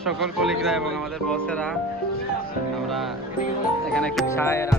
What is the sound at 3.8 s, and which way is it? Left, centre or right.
Speech, centre.